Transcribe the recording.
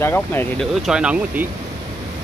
Ra góc này thì đỡ chói nắng một tí.